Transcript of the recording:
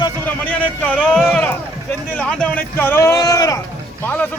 சுப்பிரமணியனுக்கு அரோகரா. செந்தில் ஆண்டவனுக்கு அரோகரா. பாலசுப்ரமணியனுக்கு.